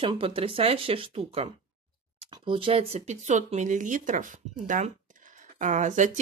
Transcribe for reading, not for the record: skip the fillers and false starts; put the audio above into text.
Потрясающая штука. Получается 500 миллилитров, да. Затем